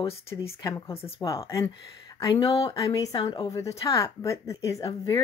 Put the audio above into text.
To these chemicals as well. And I know I may sound over the top, but it is a very